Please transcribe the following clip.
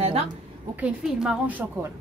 هذا، وكاين فيه ال marron chocolat.